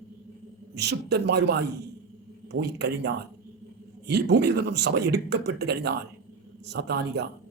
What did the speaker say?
വിശുദ്ധന്മാരുമായി പോയി കഴിഞ്ഞാൽ, ഈ ഭൂമിയിൽ നിന്നും സഭ എടുക്കപ്പെട്ട് കഴിഞ്ഞാൽ സാത്താനിക